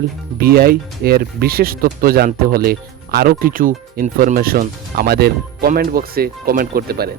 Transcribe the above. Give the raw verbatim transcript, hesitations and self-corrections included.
বিআই এর বিশেষ তথ্য জানতে হলে আরও কিছু ইনফরমেশন আমাদের কমেন্ট বক্সে কমেন্ট করতে পারেন।